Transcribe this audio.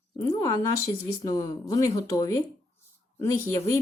Ну, а наші, звісно, вони готові. У них є вибір.